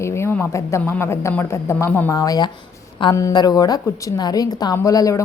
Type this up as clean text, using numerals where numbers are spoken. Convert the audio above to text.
ఇవేమో మా పెద్దమ్మ, మా పెద్దమ్ముడు పెద్దమ్మ, మా మావయ్య అందరూ కూడా కూర్చున్నారు. ఇంకా తాంబూలాలు ఇవ్వడం.